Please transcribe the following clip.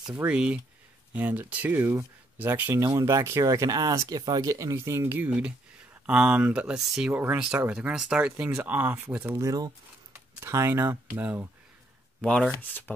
3 and 2. There's actually no one back here I can ask if I get anything good. But let's see what we're going to start with. We're going to start things off with a little Tynamo. Water.